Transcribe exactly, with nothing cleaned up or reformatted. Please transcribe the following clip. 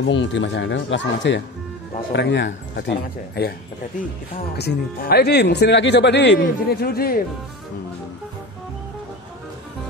Ngomong di Mas Anda langsung aja ya. Langsung pranknya tadi. Sekarang aja ya? Ayo. Berarti kita ke sini. Ayo Dim, sini lagi coba Dim. Sini dulu Dim. Hmm.